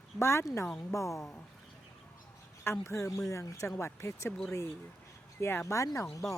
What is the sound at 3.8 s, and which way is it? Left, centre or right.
Speech, left.